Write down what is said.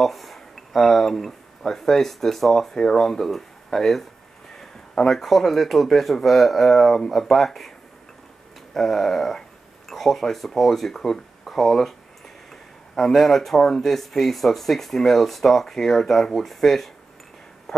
Off, I faced this off here on the lathe, and I cut a little bit of a back cut, I suppose you could call it, and then I turned this piece of 60mm stock here that would fit.